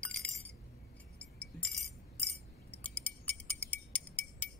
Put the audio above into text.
(no speech)